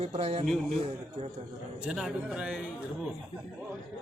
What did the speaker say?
ಅಭಿಪ್ರಾಯ ಕೇಳ್ತಾ ಇದ್ದಾರೆ. ಜನ ಅಭಿಪ್ರಾಯ ಇರ್ಬೋದು.